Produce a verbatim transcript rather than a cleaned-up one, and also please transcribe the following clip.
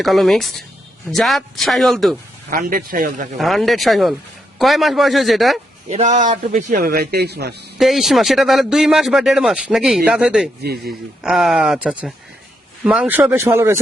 কালো মিক্সড, জাত শাহিওয়াল তো? হান্ড্রেড সাইল যাকে বলে। হান্ড্রেড শাহিওয়াল। কয় মাস বয়স হয়েছে এটা? এটা একটু বেশি হবে ভাই, তেইশ মাস। তেইশ মাস। এটা তাহলে দুই মাস বা দেড় মাস নাকি দাঁত হইতে? জি জি জি। আচ্ছা আচ্ছা, মাংস বেশ ভালো রয়েছে।